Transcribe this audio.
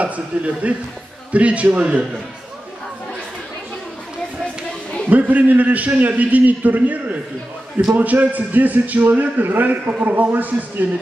15 лет, их 3 человека. Мы приняли решение объединить турниры эти, и получается 10 человек играет по круговой системе.